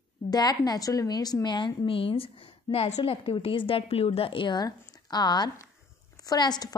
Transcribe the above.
That natural events means natural activities that pollute the air are forest.